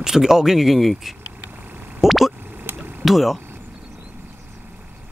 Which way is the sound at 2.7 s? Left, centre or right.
Right.